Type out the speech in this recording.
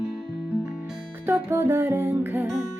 Kto poda rękę?